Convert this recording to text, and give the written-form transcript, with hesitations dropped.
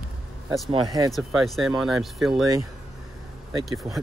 That's my handsome face there. My name's Phil Lee. Thank you for watching.